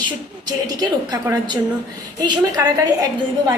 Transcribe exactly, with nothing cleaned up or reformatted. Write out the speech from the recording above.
শিশু ছেলেটিকে রক্ষা করার জন্য। এই সময় কারাগারে এক দৈব।